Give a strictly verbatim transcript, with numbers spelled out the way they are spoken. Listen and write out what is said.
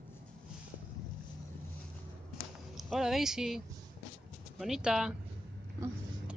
Hola, Daisy. Bonita.